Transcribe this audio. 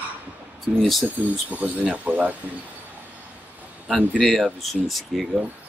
który niestety był z pochodzenia Polakiem, Andrzeja Wyszyńskiego.